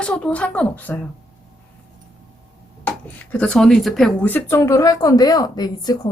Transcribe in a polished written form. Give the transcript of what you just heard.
하셔도 상관없어요. 그래서 저는 이제 150 정도로 할 건데요. 네, 이제